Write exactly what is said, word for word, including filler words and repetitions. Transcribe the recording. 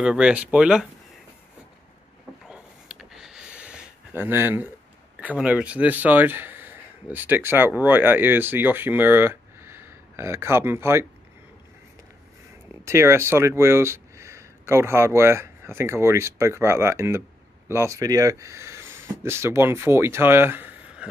A rear spoiler, and then coming over to this side that sticks out right at you is the Yoshimura uh, carbon pipe, T R S solid wheels, gold hardware. I think I've already spoke about that in the last video. This is a one forty tyre.